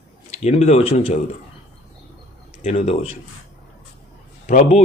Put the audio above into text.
8వ వచనం చదువుదాం. 8వ వచనం, ప్రభు.